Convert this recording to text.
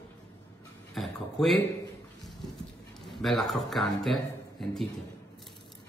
Ecco qui, bella croccante, sentite.